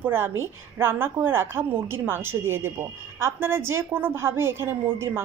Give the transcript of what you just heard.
আমি রান্না করে রাখা মুরগির মাংস দিয়ে দেব। আপনারা যে কোনোভাবে এখানে মুরগির মাংস।